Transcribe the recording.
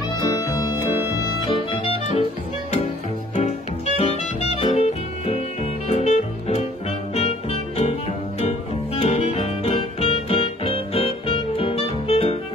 (no speech)